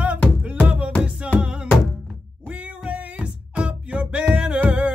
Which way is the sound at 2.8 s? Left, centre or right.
Right.